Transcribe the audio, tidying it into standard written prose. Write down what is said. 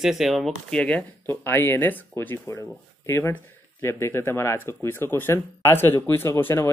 सेवामुक्त किया गया है? तो INS Kozhikode को। ठीक है फ्रेंड्स, चलिए अब देख लेते हैं हमारा आज का क्विज का क्वेश्चन। आज का जो क्विज का क्वेश्चन है वो